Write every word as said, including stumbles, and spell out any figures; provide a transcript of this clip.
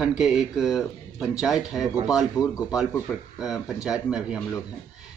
के एक पंचायत है गोपालपुर, गोपालपुर पंचायत में अभी हम लोग हैं।